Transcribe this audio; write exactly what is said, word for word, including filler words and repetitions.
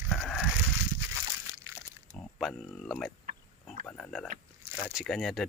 Umpan lemet, umpan andalan. Racikannya ada.